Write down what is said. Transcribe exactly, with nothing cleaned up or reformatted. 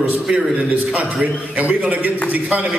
Spirit in this country, and we're gonna get this economy.